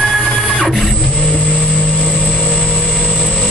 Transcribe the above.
(no speech)